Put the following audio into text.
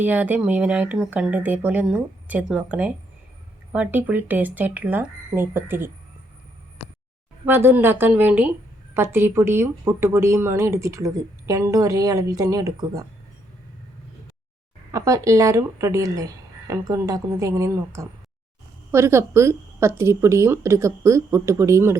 ചെയ്യാതെ മുഴുവനായിട്ടൊന്ന് കണ്ട് ഇതേപോലെ ഒന്ന് ചെയ്ത് നോക്കണേ. അടിപൊളി ടേസ്റ്റായിട്ടുള്ള നെയ്പ്പത്തിരി. അപ്പോൾ അതുണ്ടാക്കാൻ വേണ്ടി പത്തിരിപ്പൊടിയും പുട്ടുപൊടിയുമാണ് എടുത്തിട്ടുള്ളത്. രണ്ടും ഒരേ അളവിൽ തന്നെ എടുക്കുക. അപ്പം എല്ലാവരും റെഡിയല്ലേ? നമുക്ക് ഉണ്ടാക്കുന്നത് എങ്ങനെയെന്ന് നോക്കാം. ഒരു കപ്പ് പത്തിരിപ്പൊടിയും ഒരു കപ്പ് പുട്ടുപൊടിയും എടുക്കുക.